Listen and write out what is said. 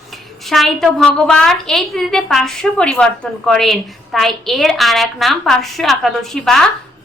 শায়িত ভগবান এই তিথিতে পার্শ্ব পরিবর্তন করেন, তাই এর আর এক নাম পার্শ্ব একাদশী বা।